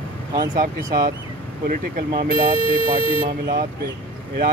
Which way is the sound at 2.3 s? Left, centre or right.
Left.